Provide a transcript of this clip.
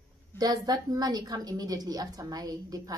Does that money come immediately after my departure?